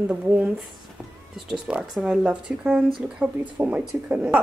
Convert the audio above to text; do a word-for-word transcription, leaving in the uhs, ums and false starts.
The warmth, this just works, and I love toucans. Look how beautiful my toucan is.